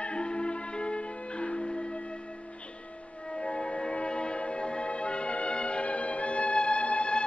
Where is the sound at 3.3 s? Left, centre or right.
Left.